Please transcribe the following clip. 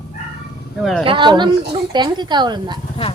ก็เอาน้ำลุงแตงคือเก่านั่นล่ะ ค่ะ